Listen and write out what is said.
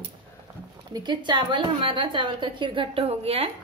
देखिए चावल हमारा, चावल का खीर घट्ट हो गया है।